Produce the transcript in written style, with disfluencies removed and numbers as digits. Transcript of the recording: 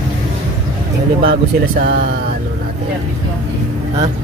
Nanibago sila sa ano natin. Ha?